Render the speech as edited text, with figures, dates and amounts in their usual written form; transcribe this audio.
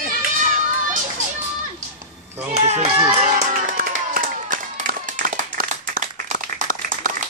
Bravo, te sei.